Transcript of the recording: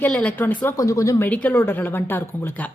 எலக்ட்ரானிக்ஸ்லாம் கொஞ்சம் கொஞ்சம் மெடிக்கலோட ரெலவெண்ட்டாக இருக்கும் உங்களுக்கு.